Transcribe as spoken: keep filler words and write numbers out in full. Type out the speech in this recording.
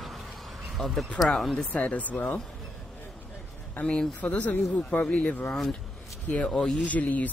Of the Pra on this side as well. I mean, for those of you who probably live around here or usually use